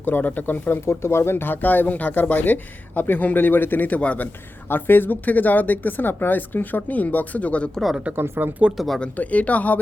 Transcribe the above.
করে অর্ডারটা কনফার্ম করতে পারবেন। ঢাকা এবং ঢাকার বাইরে আপনি হোম ডেলিভারিতে নিতে পারবেন। আর ফেসবুক থেকে যারা দেখতেছেন আপনারা স্ক্রিনশট নিয়ে ইনবক্সে যোগাযোগ করে অর্ডারটা কনফার্ম করতে পারবেন। তো এটা হবে।